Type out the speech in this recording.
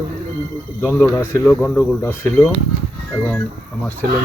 দ্বন্দ্বটা ছিল, গণ্ডগোলটা ছিল এবং আমার ছেলে।